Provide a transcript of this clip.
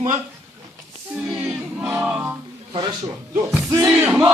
Сигма. Хорошо. Добре. Сигма!